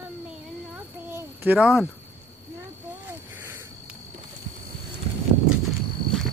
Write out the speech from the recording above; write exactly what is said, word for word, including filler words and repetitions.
Get on.